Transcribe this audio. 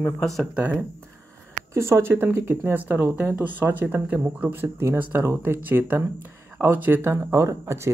में फंस सकता है कि स्वचेतन के कितने स्तर होते हैं। तो स्वचेतन के मुख्य रूप से 3 स्तर होते हैं, चेतन, अवचेतन और अचेतन।